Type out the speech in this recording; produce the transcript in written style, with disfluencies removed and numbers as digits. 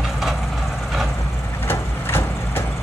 (no speech)